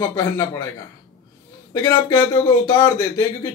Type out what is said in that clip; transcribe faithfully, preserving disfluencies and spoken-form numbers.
पहनना पड़ेगा, लेकिन आप कहते हो कि उतार देते हैं क्योंकि।